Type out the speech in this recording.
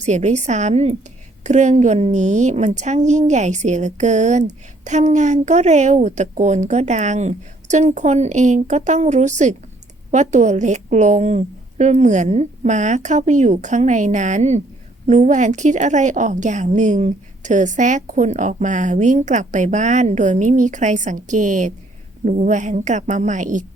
เสียด้วยซ้ำ เครื่องยนต์นี้มันช่างยิ่งใหญ่เสียเหลือเกิน ทำงานก็เร็ว ตะโกนก็ดัง จนคนเองก็ต้องรู้สึก ว่าตัวเล็กลง เหมือนม้าเข้าไปอยู่ข้างในนั้น หนูแหวนคิดอะไรออกอย่างหนึ่ง เธอแทรกคนออกมาวิ่งกลับไปบ้านโดยไม่มีใครสังเกต หนูแหวนกลับมาใหม่อีก